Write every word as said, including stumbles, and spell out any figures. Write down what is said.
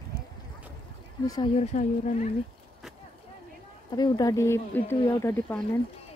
Ini sayur-sayuran ini. Tapi udah di itu ya, udah dipanen.